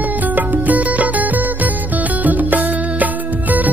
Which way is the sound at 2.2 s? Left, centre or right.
Right.